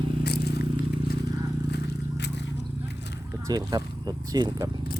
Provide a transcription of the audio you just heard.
สดชื่นครับสดชื่นกับ